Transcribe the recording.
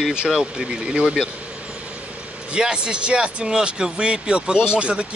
Или вчера употребили, или в обед? Я сейчас немножко выпил, потому что такие.